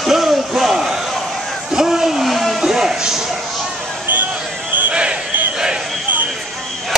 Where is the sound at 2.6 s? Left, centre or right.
Centre.